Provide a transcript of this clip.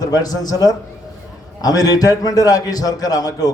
Vice chancellor, আমি রিটায়ারমেন্টের আগে সরকার আমাকে।